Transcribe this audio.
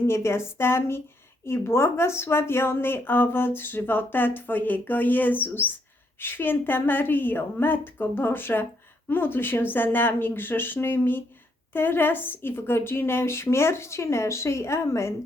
Niewiastami i błogosławiony owoc żywota Twojego, Jezus. Święta Maryjo, Matko Boża, módl się za nami grzesznymi, teraz i w godzinę śmierci naszej. Amen.